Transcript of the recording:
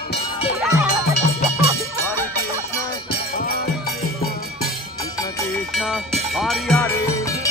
Hare Krishna, Hare Krishna, Krishna Krishna, Hare Hare.